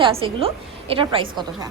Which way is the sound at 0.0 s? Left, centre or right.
Centre.